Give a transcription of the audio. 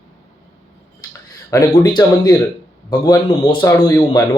અને ગુંડીચા મંદિર ભગવાનનું મોસાળું એવું માનવામાં.